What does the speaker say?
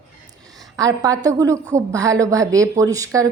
আর পাতাগুলো খুব ভালোভাবে পরিষ্কার।